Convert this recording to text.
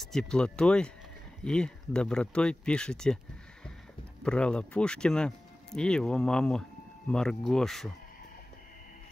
С теплотой и добротой пишете про Лапушкина и его маму Маргошу.